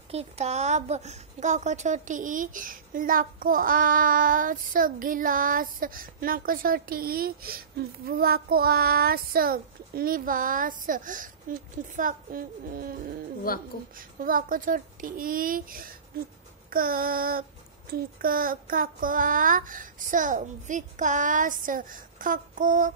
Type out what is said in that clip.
किताब, गा को छोटी ई लाको आस गिलास, न को छोटी ई वाको आस निवास, वाको छोटी ई क को आस विकास, ख को।